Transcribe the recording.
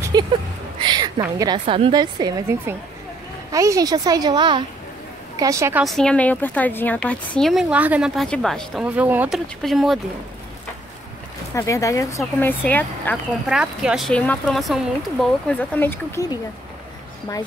Não, engraçado não deve ser, mas enfim. Aí, gente, eu saí de lá porque eu achei a calcinha meio apertadinha na parte de cima e larga na parte de baixo. Então vou ver um outro tipo de modelo. Na verdade, eu só comecei a comprar porque eu achei uma promoção muito boa com exatamente o que eu queria. Mas